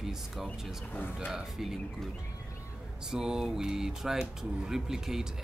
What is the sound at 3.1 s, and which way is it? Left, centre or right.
Speech, centre.